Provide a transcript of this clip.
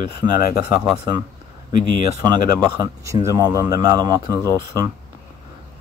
Buyursun, əlaqə saxlasın. Videoya sona qədər baxın. İkinci maldan da məlumatınız olsun.